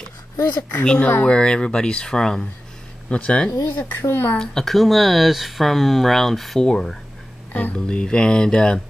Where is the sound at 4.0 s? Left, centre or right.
Left.